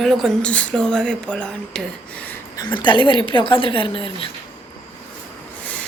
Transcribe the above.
கொஞ்சம் ஸ்லோவாகவே போகலான்ட்டு. நம்ம தலைவர் எப்படி உட்காந்துருக்காருன்னு பாருங்க.